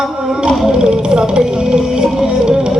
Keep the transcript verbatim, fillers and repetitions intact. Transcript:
งสตรี